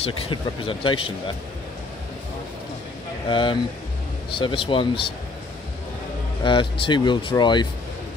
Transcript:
It's a good representation there. So this one's two-wheel drive.